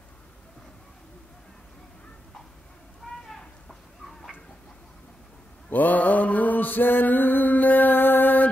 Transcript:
وأرسلناك.